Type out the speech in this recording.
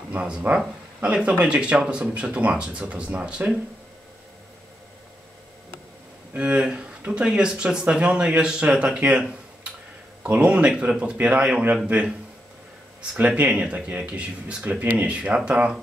Nazwa. Ale kto będzie chciał, to sobie przetłumaczy, co to znaczy. Tutaj jest przedstawione jeszcze takie kolumny, które podpierają jakby sklepienie, takie jakieś sklepienie świata.